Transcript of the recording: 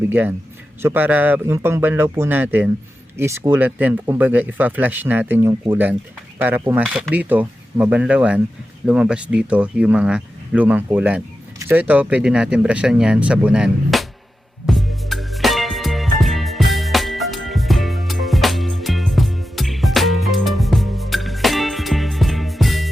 Yan. So para yung pangbanlaw po natin is coolant din. Kumbaga ifa-flush natin yung coolant para pumasok dito, mabanlawan, lumabas dito yung mga lumang coolant. So ito, pwede natin brushan yan, sabunan.